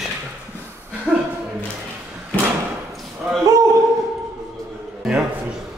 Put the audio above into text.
Yeah.